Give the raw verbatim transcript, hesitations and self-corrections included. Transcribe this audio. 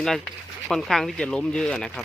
น่าค่อนข้างที่จะล้มเยอะนะครับ